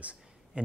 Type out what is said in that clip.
And